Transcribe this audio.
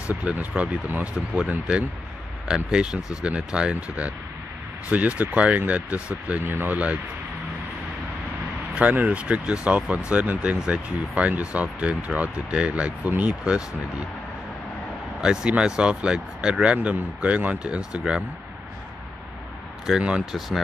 Discipline is probably the most important thing, and patience is going to tie into that. So just acquiring that discipline, you know, like trying to restrict yourself on certain things that you find yourself doing throughout the day. Like for me personally, I see myself like at random going onto Instagram, going onto Snapchat.